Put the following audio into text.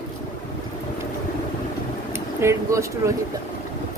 Credit goes to Rohit.